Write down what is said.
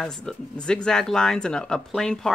Has the zigzag lines and a plain part.